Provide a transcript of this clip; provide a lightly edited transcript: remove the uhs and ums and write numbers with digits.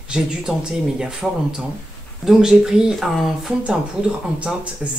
J'ai dû tenter, mais il y a fort longtemps. Donc j'ai pris un fond de teint poudre en teinte